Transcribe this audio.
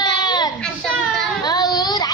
Anh Tâm. Ừ.